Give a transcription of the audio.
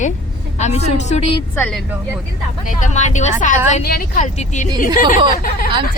आम्ही सुटसुटीत चाललेलो आहोत. नाही तर मांडीवर सहा जणी आणि खालती तीन. हो, आमच्या.